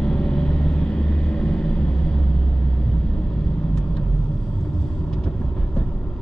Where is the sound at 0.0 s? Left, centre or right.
Left.